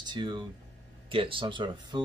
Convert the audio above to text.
To get some sort of food.